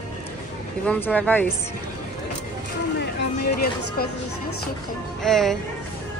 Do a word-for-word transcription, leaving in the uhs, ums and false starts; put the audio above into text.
E vamos levar esse. A maioria das coisas é sem açúcar. É.